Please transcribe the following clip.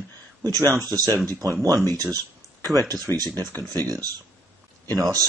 which rounds to 70.1 meters, correct to three significant figures. In our